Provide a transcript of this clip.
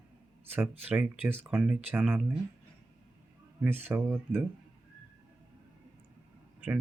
Subscribe చేసుకోండి ఛానల్ని, miss అవ్వద్దు.